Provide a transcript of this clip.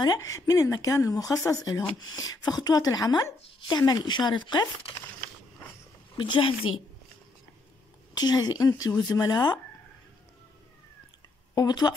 من المكان المخصص لهم. فخطوات العمل: تعملي إشارة قف، تجهزي انت والزملاء وبتوقفوا.